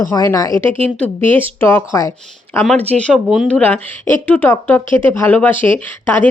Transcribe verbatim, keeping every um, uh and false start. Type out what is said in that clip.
হয় না, এটা কিন্তু বেশ টক হয়। আমার যেসব বন্ধুরা একটু টক টক খেতে ভালোবাসে তাদের।